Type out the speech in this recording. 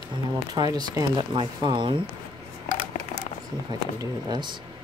And I will try to stand up my phone. See if I can do this.